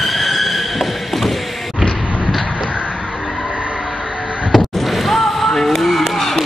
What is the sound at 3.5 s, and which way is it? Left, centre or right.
Vehicle, right.